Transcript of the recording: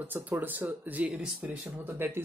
थोडंसं जे रिस्पिरेशन होतं, that is.